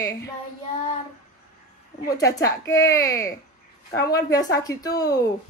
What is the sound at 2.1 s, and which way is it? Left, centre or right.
Speech, centre.